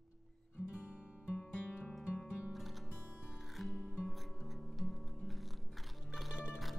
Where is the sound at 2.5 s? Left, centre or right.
Centre.